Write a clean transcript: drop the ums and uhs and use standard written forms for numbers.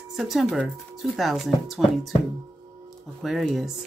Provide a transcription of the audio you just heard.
September 2022. Aquarius.